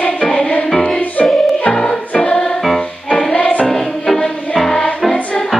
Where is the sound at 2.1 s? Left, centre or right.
Left.